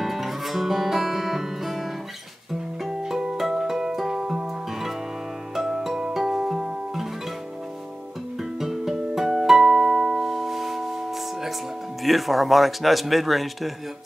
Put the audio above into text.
It's excellent. Beautiful harmonics, nice mid-range too. Yep.